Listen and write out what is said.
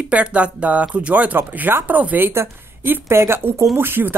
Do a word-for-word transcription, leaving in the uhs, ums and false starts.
Perto da, da crude oil, tropa, já aproveita e pega o combustível, tá?